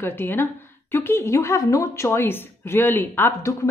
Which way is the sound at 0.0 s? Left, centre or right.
Left.